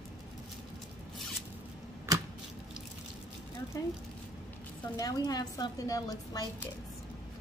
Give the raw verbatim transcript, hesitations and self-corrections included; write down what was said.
Okay, so now we have something that looks like this.